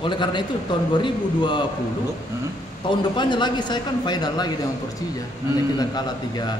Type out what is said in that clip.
Oleh karena itu tahun 2020, tahun depannya lagi saya kan final lagi dengan Persija. Hanya kita kalah 3.